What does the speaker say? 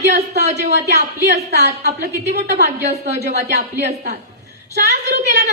असतं जेव्हा ती आपली असतात. आपलं किती मोठं भाग्य असतं जेव्हा ती आपली असतात. शाळा सुरू केल्यानंतर.